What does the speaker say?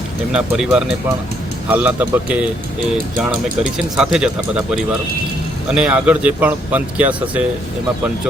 એમના પરિવારને પણ હાલના તબક્કે એ જાણ અમે કરી છે અને સાથે જ હતા બધા પરિવારો. અને આગળ જે પણ પંચક્યાસ હશે એમાં પંચો.